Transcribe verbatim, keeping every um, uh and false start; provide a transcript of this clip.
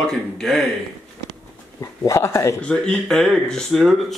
Fucking gay. Why? Because I eat eggs, dude. It's